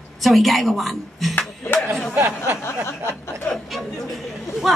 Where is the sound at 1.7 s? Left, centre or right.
Left.